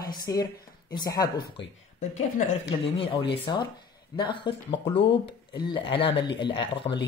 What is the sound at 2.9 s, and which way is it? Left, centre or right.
Speech, centre.